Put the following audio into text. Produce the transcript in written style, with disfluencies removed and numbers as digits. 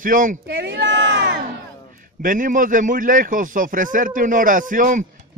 ¡Que viva! Venimos de muy lejos a ofrecerte una oración.